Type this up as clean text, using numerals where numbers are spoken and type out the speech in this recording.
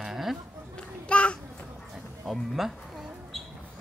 엄마?